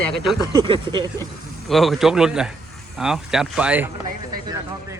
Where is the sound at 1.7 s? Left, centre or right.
Centre.